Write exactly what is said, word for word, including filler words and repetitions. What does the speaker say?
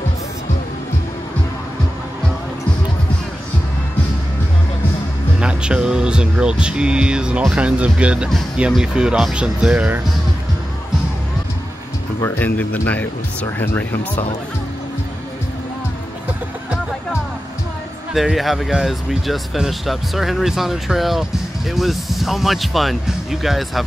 Nachos and grilled cheese and all kinds of good yummy food options there. And we're ending the night with Sir Henry himself. Oh my God. There you have it, guys. We just finished up Sir Henry's Haunted Trail. It was so much fun. You guys have